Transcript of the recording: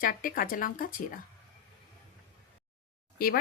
4টে কাঁচা লঙ্কা চেরা। এবার।